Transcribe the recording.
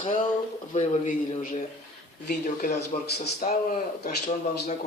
Вы его видели уже в видео, когда сборка состава, так что он вам знаком.